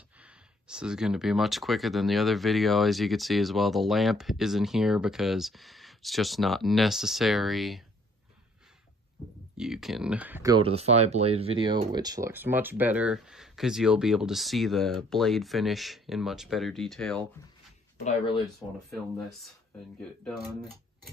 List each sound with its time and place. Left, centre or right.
0.2 s speech: centre
9.6 s speech: centre
17.9 s speech: left
18.6 s speech: centre